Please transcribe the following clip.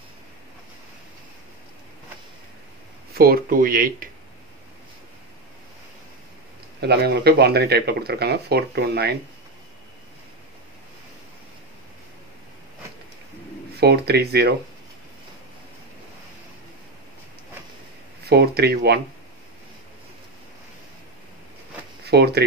428 எல்லாமே உங்களுக்கு பாந்தனி டைப்பில் கொடுத்துருக்காங்க. 429, 430, 431, 4 3.